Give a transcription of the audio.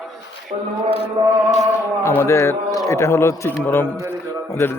আমাদের এটা হলো চিকমরম আমাদের।